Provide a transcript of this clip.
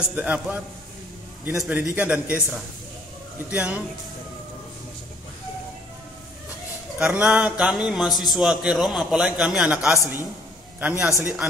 Dinas Pendidikan dan Kesra. Itu yang karena kami mahasiswa Keerom, apalagi kami anak asli, kami asli.